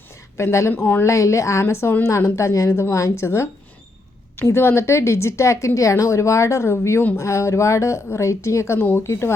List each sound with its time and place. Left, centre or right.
0.3 s a woman's voice: left
0.7 s a woman's voice: left
1.1 s a woman's voice: left